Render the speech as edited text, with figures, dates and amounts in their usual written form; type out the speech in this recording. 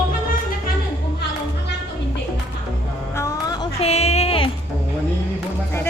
ลงข้างล่างนะคะ1กุมภาลงข้างล่างตรง index นะคะ อ๋อ โอเค โอ้วันนี้พี่พุทธมาตัด